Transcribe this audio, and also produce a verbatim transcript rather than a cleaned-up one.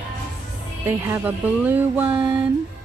They have a blue one.